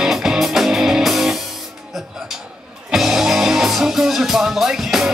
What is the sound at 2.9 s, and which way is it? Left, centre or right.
Music, centre.